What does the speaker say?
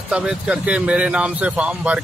दस्तावेज करके मेरे नाम से फॉर्म भर।